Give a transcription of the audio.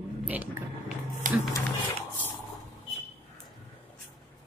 Very good.